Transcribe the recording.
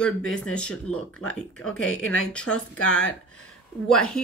Your business should look like, okay? And I trust God, what he